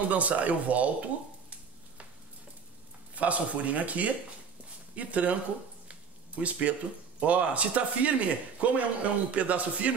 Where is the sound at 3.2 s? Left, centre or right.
Right.